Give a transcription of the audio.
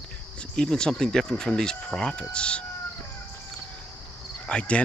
Even something different from these prophets.